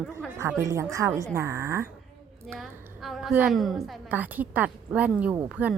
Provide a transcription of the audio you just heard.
พาไปเลี้ยงข้าวอีกหนา เพื่อนตาที่ตัดแว่นอยู่เพื่อน